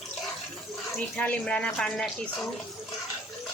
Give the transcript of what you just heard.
મીઠા લીમડાના પાન નાખીશું.